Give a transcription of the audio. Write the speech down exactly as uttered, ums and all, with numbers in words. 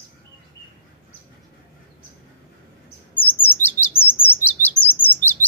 (no speech)